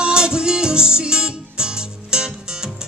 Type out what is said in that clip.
Will see.